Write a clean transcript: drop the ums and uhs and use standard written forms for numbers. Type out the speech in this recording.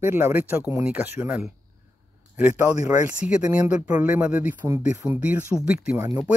La brecha comunicacional. El Estado de Israel sigue teniendo el problema de difundir sus víctimas. No puede.